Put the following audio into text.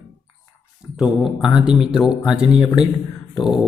તો આ હતી મિત્રો આજની અપડેટ. તો.